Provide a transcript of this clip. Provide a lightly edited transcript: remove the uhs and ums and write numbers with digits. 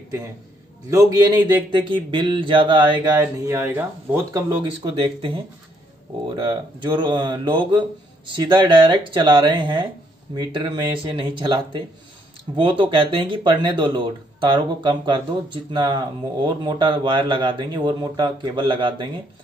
हैं। लोग ये नहीं देखते कि बिल ज़्यादा आएगा या नहीं आएगा, बहुत कम लोग इसको देखते हैं। और जो लोग सीधा डायरेक्ट चला रहे हैं, मीटर में से नहीं चलाते, वो तो कहते हैं कि पड़ने दो लोड, तारों को कम कर दो, जितना और मोटा वायर लगा देंगे और मोटा केबल लगा देंगे।